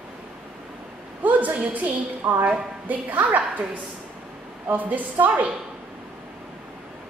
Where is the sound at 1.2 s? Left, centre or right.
Right.